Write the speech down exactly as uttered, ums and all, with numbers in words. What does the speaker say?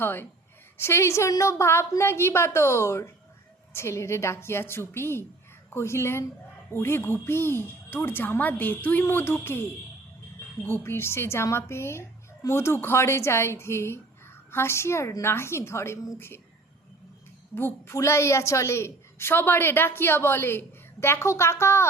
হয়, সেই জন্য ভাবনা কি বা তোর? ছেলেরে ডাকিয়া চুপি কহিলেন, ওরে গুপি, তোর জামা দে তুই মধুকে। গুপির সে জামা পেয়ে মধু ঘরে যায় ধেয়ে, হাসি আর নাহি ধরে মুখে। বুক ফুলাইয়া চলে, সবারে ডাকিয়া বলে, দেখো কাকা।